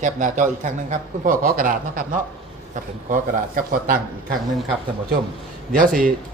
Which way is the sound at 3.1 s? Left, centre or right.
Right.